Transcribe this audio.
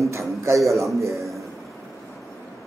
騰雞嘅諗嘢。